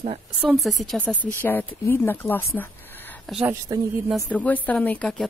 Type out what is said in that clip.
Солнце сейчас освещает, видно классно. Жаль, что не видно с другой стороны, как я.